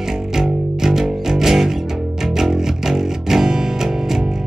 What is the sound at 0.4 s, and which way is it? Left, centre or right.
Music, centre.